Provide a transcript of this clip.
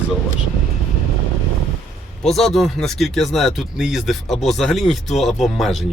Зауваження. Позаду, наскільки я знаю, тут не їздив або взагалі ніхто, або майже.